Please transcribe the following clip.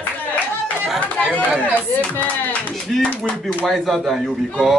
Amen. She will be wiser than you because.